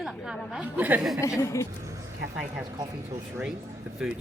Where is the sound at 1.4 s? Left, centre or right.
Left.